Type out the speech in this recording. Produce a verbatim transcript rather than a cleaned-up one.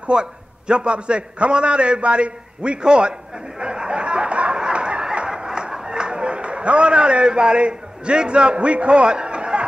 Caught, jump up and say, come on out, everybody, we caught. Come on out, everybody. Jig's up, we caught.